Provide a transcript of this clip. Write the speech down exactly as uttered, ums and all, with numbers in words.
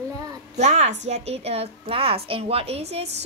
Glass. Yes, it's a glass. And what is it?